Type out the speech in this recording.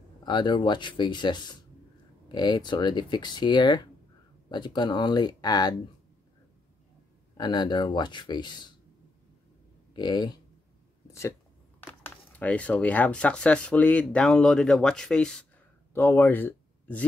other watch faces. Okay, it's already fixed here, but you can only add another watch face. Okay, that's it. Okay, so we have successfully downloaded the watch face to our Z.